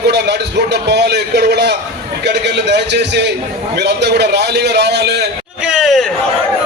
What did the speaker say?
కూడా నడుచుకుంటూ పోవాలి. ఇక్కడ కూడా ఇక్కడికి వెళ్ళి దయచేసి మీరంతా కూడా ర్యాలీగా రావాలి.